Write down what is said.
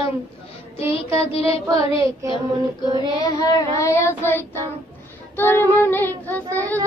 তুই কাঁদলে পরে কেমন করে হারায়া যাইতাম, তোর মনের খাঁচায়।